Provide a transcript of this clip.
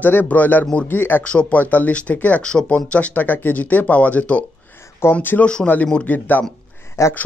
বাজারে ব্রয়লার মুরগি 145 থেকে 150 টাকা কেজিতে পাওয়া যেত। কম ছিল সোনালী মুরগির দাম। 100।